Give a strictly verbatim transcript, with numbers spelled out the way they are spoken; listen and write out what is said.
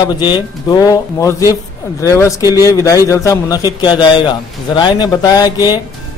बजे दो मुवज़्ज़िफ़ ड्राइवर्स के लिए विदाई जलसा मुनअकिद किया जाएगा। ज़राए ने बताया कि।